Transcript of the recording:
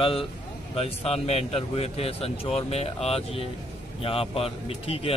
कल राजस्थान में एंटर हुए थे संचौर में, आज ये यहाँ पर मिट्टी के